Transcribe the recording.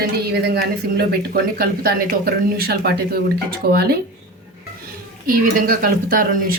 ఈ విధంగానే సిమ్లో పెట్టుకొని కలుపుతానైతే ఒక 2 నిమిషాల పాటు అయితే ఉడికించుకోవాలి. ఈ విధంగా కలుపుతా 2 నిమిషాలు.